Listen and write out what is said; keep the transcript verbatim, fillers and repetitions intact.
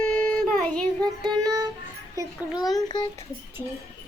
भाजी खाताना इकडून खात होती.